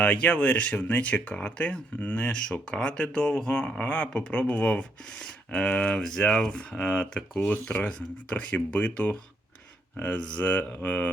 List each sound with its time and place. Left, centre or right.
0.0 s speech: centre